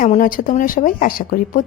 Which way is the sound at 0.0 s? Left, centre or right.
Left.